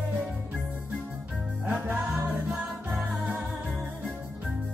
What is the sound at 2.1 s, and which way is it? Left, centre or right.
Music, centre.